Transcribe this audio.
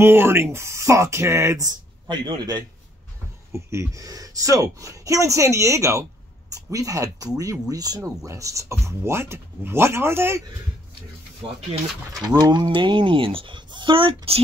Morning, fuckheads. How you doing today? So, here in San Diego, we've had 3 recent arrests of what? What are they? They're fucking Romanians. 13.